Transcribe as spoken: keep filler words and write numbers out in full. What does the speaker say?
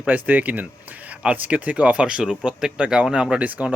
Price থেকে কিনেন। আজকে থেকে অফার শুরু, প্রত্যেকটা গাউনে আমরা ডিসকাউন্ট।